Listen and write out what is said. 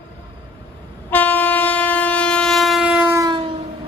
(no speech)